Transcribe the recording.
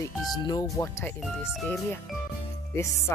There is no water in this area. This